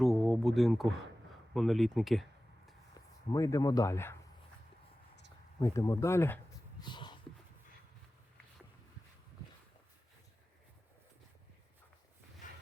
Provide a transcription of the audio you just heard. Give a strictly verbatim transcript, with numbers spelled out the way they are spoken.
Другого будинку монолітники. Ми йдемо далі. Ми йдемо далі.